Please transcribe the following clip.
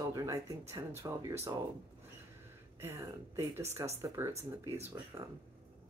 Children, I think 10 and 12 years old, and they discussed the birds and the bees with them.